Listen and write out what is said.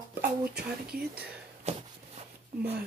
I will try to get my